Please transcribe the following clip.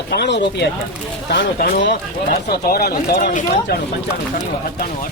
93 રૂપિયા છે. 93, 93, 1294, 94, 95, 95, 96, 97.